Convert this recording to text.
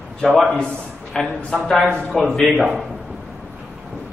Java is, and sometimes it's called Vega.